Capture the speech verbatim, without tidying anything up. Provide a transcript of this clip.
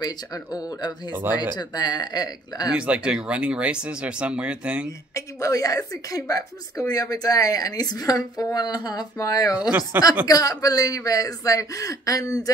On all of his motor there. Um, he's like doing running races or some weird thing. Well, yes, he came back from school the other day and he's run four and a half miles. I can't believe it. So, and.